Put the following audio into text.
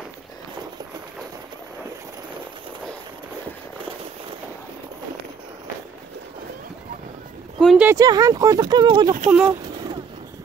Гүнжээ, чи хамт гулгах юм уу, гулгахгүй юм уу?